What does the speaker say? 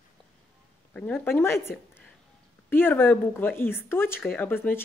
Понимаете? Первая буква «И» с точкой обозначает